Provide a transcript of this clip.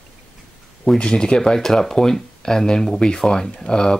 We just need to get back to that point and then we'll be fine.